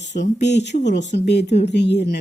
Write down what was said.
B2 vurulsun B4-ün yerinə.